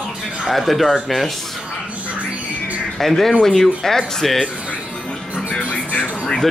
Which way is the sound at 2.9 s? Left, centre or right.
Centre.